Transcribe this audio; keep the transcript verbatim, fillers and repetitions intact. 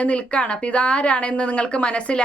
നിൽക്കാണ്. അപ്പൊ ഇതാരാണെന്ന് നിങ്ങൾക്ക് മനസ്സിലായി.